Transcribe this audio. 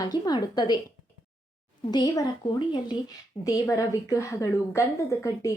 ಮಾಡುತ್ತದೆ. ದೇವರ ಕೋಣೆಯಲ್ಲಿ ದೇವರ ವಿಗ್ರಹಗಳು, ಗಂಧದ ಕಡ್ಡಿ.